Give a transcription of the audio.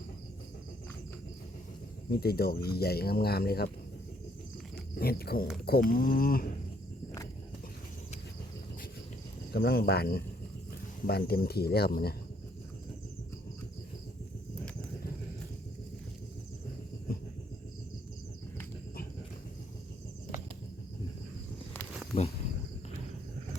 มีแต่ดอกใหญ่ๆงามๆเลยครับ เห็ดขม กำลังบาน บานเต็มที่เลยครับมันเนี่ย เบิ่ง